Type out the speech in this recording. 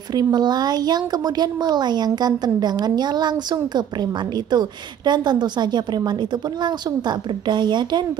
Melayang kemudian melayangkan tendangannya langsung ke preman itu. Dan tentu saja preman itu pun langsung tak berdaya dan